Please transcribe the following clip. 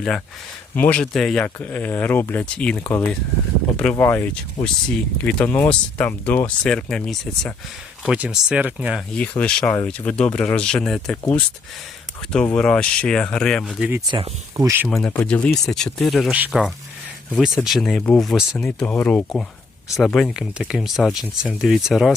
Можете, як роблять інколи, обривають усі квітонос там до серпня місяця, потім з серпня їх лишають. Ви добре розженете куст, хто вирощує рему. Дивіться, кущ у мене поділився, 4 рожка. Висаджений був восени того року. Слабеньким таким саджанцем. Дивіться, раз.